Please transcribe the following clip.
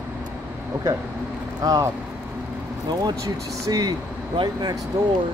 Okay. I want you to see right next door.